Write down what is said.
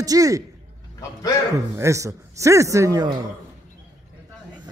Chi. Eso. Sí, señor.